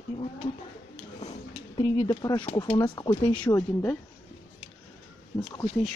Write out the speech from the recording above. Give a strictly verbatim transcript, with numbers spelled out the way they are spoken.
И вот тут три вида порошков. А у нас какой-то еще один, да? У нас какой-то еще.